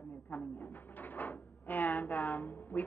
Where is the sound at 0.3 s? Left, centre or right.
Left.